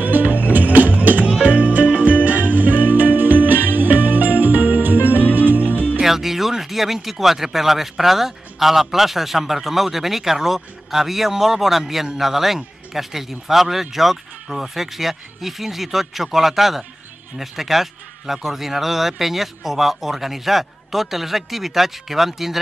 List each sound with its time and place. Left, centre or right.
0.0 s music: right
1.3 s music: right
1.6 s music: right
6.0 s speech: centre